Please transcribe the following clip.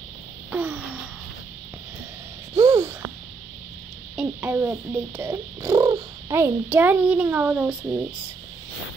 An hour later, I am done eating all those sweets.